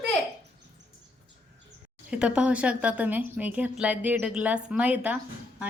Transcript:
इथं पाहू शकता तुम्ही, मी घेतलाय 1.5 ग्लास मैदा.